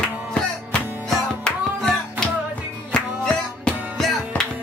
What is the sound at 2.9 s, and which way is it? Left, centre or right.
Music, centre.